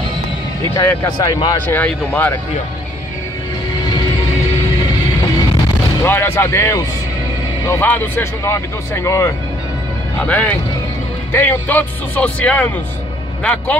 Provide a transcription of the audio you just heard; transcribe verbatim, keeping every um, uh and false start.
Fica aí com essa imagem aí do mar aqui, ó. Glórias a Deus. Louvado seja o nome do Senhor. Amém. Tenho todos os oceanos na